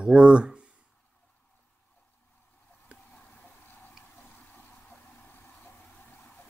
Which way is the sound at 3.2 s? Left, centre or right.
Left.